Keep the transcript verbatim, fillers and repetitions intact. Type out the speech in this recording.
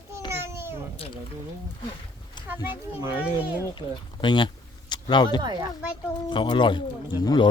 ที่นั่นนี่ มาเสร็จแล้วดูลูก ทำไปที่ หมาลืมลูกเลย เป็นไง เล่าสิ อร่อยอ่ะ ไปตรง เขาอร่อยอืม